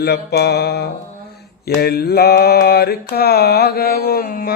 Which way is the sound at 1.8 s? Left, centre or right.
Left.